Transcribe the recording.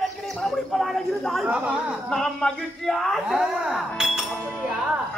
மணமுடிப்பதாக இருந்தால் நாம் மகிழ்ச்சியா. அப்படியா?